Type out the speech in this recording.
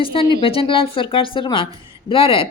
રાજસ્થાનની ભજનલાલ સરકાર શર્મા દ્વારા.